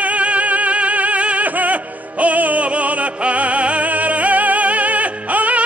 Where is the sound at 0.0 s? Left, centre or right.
Right.